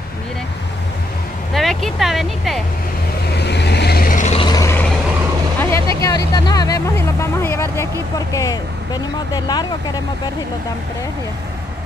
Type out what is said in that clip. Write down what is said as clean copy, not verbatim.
Miren. Rebequita, venite. Fíjate que ahorita no sabemos si los vamos a llevar de aquí porque venimos de largo, queremos ver si los dan precio.